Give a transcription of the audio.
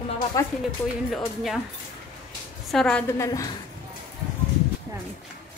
Kung mapapansin niyo po yung loob niya, sarado na lang. Yan.